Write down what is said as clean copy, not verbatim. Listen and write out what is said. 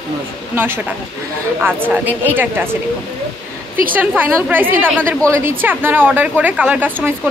900 টাকা। আচ্ছা, দেন এইটা একটা আছে দেখুন, fixed and final price কিন্তু আপনাদের বলে দিচ্ছি, আপনারা অর্ডার করে কালার কাস্টমাইজ।